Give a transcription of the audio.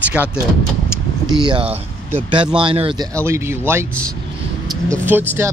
It's got the bed liner, the LED lights, the footstep.